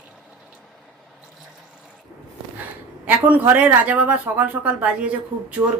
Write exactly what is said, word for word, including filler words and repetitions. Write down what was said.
এখন ঘরে রাজা বাবা সকাল সকাল বাজিয়েছে খুব জোর।